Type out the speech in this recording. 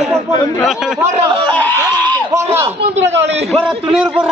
மந்திரகாளி.